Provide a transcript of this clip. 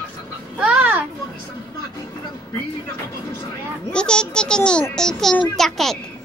Ah! This is chickening, eating jacket.